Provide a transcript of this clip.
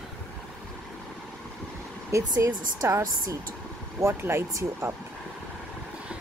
It says Starseed, what lights you up.